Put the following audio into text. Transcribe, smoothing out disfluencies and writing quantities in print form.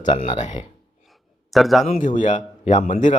चालणार आहे. तर जाणून घेऊया या मंदिरा.